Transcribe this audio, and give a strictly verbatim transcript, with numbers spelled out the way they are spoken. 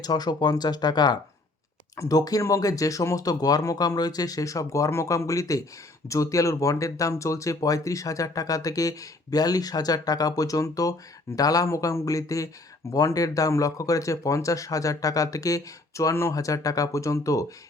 ছশো পঞ্চাশ টাকা। দক্ষিণবঙ্গের যে সমস্ত গড় মোকাম রয়েছে, সেই সব গড় মোকামগুলিতে জ্যোতি আলুর বন্ডের দাম চলছে পঁয়ত্রিশ হাজার টাকা থেকে বিয়াল্লিশ হাজার টাকা পর্যন্ত। ডালা মোকামগুলিতে বন্ডের দাম লক্ষ্য করেছে পঞ্চাশ হাজার টাকা থেকে চুয়ান্ন হাজার টাকা পর্যন্ত।